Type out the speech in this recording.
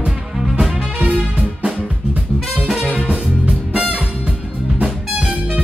(no speech)